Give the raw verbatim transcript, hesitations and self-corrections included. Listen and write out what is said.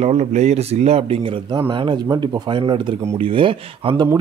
லெவலில் பிளேயர்ஸ் இல்லை அப்படிங்கிறது தான் மேனேஜ்மெண்ட் இப்போ ஃபைனலாக எடுத்திருக்க முடிவு. அந்த முடிவு.